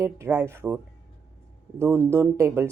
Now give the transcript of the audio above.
Dry fruit 2-2 table.